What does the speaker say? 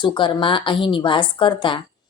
સુકર્મા અહીં નિવાસ કરતા.